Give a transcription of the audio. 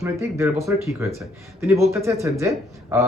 অর্থনৈতিক 1.5 বছরে ঠিক হয়েছে। তিনি বলতে চেয়েছেন যে